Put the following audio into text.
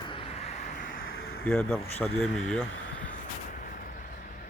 Yerde kuşlar yem yiyor.